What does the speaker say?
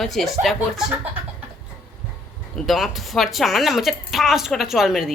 চেষ্টা করছে, দাঁত ফাটছে আমার না, হচ্ছে ঠাস কটা চল মেরে দিই।